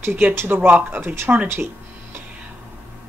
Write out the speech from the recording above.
to get to the Rock of Eternity.